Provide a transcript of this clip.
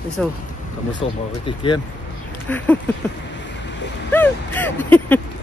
Wieso? Da muss doch mal richtig gehen.